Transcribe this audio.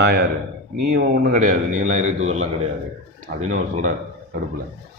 நான் யார்? நீ ஒன்றும் கிடையாது, நீ எல்லாம் இறை தூதர்லாம் கிடையாது அப்படின்னு அவர் சொல்கிறார் கடுப்பில்.